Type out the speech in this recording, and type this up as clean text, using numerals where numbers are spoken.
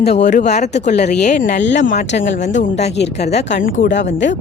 இந்த ஒரு வாரத்துக்குள்ளேயே நல்ல மாற்றங்கள் வந்து உண்டாகி இருக்கிறத கண்கூடாக வந்து